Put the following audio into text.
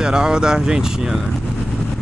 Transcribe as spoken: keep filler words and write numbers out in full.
Federal da Argentina.